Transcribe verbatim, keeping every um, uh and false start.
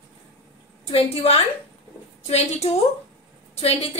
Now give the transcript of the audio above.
twenty-one, twenty-two, twenty-three.